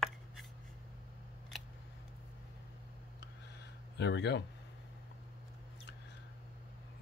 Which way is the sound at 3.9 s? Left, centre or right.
Left.